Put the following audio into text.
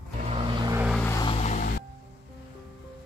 (no speech)